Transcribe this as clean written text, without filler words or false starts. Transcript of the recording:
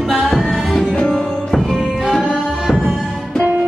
满有平安。